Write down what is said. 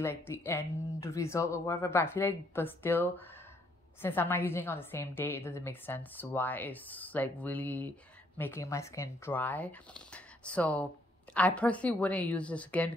Like the end result or whatever, but I feel like, but still, since I'm not using it on the same day, it doesn't make sense why it's like really making my skin dry. So I personally wouldn't use this again.